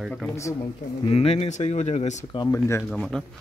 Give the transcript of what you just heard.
नहीं नहीं सही हो जाएगा, इससे काम बन जाएगा हमारा।